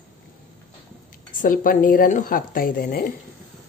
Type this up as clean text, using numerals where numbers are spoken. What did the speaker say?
ಸ್ವಲ್ಪ ನೀರನ್ನು ಹಾಕ್ತಾ ಇದ್ದೇನೆ.